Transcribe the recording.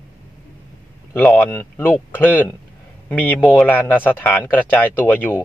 ลอนลูกคลื่น มีโบราณสถานกระจายตัวอยู่